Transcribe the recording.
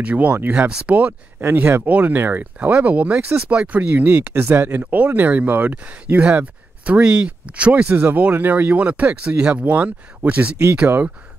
You want. You have sport and you have ordinary. However, what makes this bike pretty unique is that in ordinary mode, you have three choices of ordinary you want to pick. So you have one, which is eco,